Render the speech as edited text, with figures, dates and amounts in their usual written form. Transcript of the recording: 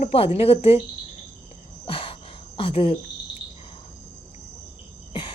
ഇപ്പോൾ അതിനകത്ത്? അത്.